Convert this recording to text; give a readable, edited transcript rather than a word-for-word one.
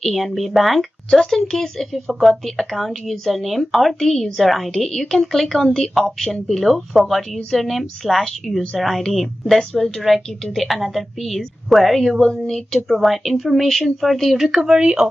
ANB Bank. Just in case if you forgot the account username or the user ID, you can click on the option below, forgot username slash user ID. This will direct you to the another page where you will need to provide information for the recovery of